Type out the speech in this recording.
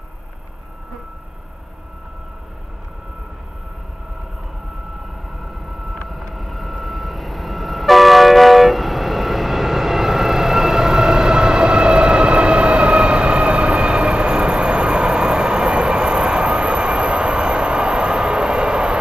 (no speech)